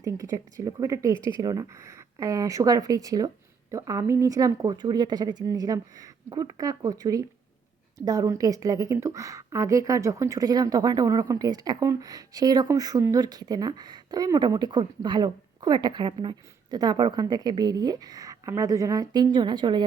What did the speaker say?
কিছু একটা ছিল, খুব একটা টেস্টি ছিল না, সুগার ফ্রি ছিল। তো আমি নিয়েছিলাম কচুরি আর তার সাথে নিয়েছিলাম গুটকা কচুরি, দারুণ টেস্ট লাগে। কিন্তু আগেকার যখন ছোটো ছিলাম তখন একটা অন্যরকম টেস্ট, এখন সেই রকম সুন্দর খেতে না, তবে মোটামুটি খুব ভালো, খুব একটা খারাপ নয়। তো তারপর ওখান থেকে বেরিয়ে আমরা দুজনা তিনজনা চলে।